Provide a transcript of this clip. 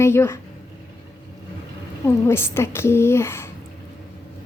Ось такі.